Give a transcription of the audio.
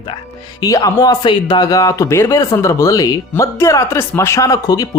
ಈ ಅಮಾವಾಸ್ಯೆ ಇದ್ದಾಗ ಅಥವಾ ಬೇರೆ ಬೇರೆ ಸಂದರ್ಭದಲ್ಲಿ ಮಧ್ಯರಾತ್ರಿ ಸ್ಮಶಾನಕ್ಕೆ ಹೋಗಿ.